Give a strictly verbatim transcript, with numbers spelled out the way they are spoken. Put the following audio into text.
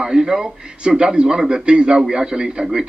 You know, so that is one of the things that we actually integrated.